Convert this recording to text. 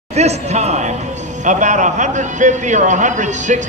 This time, about 150 or 160.